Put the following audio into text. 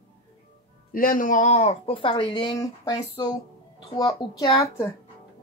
Le noir pour faire les lignes, pinceau 3 ou 4.